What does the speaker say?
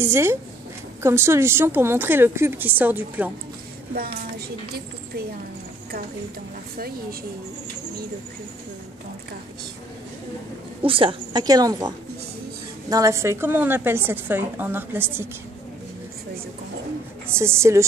Comme solution pour montrer le cube qui sort du plan? Ben, j'ai découpé un carré dans la feuille et j'ai mis le cube dans le carré. Où ça? À quel endroit? Ici. Dans la feuille. Comment on appelle cette feuille en art plastique? Une feuille de canson. C'est le